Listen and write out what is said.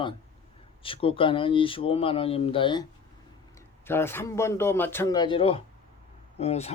직구가는 25만원입니다. 자, 3번도 마찬가지로.